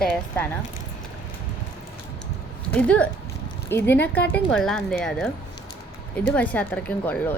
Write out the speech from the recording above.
ടേസ്റ്റാണ് ഇത്. ഇതിനെക്കാട്ടും കൊള്ളാം എന്തേ അത്. ഇത് പക്ഷെ അത്രയ്ക്കും കൊള്ളൂല.